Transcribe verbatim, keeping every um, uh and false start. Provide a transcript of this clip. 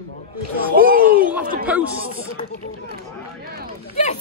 Ooh, off the posts! Yes!